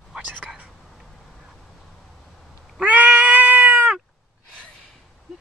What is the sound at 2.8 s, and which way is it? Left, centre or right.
Cat, right.